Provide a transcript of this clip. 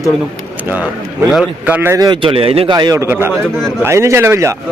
ആ, നിങ്ങൾ കണ്ടതിന് ചോദിച്ചോളി, അതിന് കായ് കൊടുക്കണ്ട, അതിന് ചെലവില്ല.